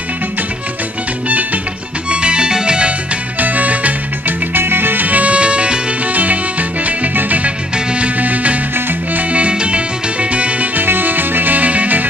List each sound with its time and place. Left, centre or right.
2.0 s music: right
3.3 s music: right
4.6 s music: right
5.0 s music: right
6.0 s music: right
7.7 s music: right
8.2 s music: right
9.3 s music: right
10.8 s music: right